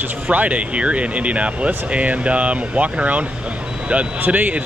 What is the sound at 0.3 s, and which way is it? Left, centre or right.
Speech, right.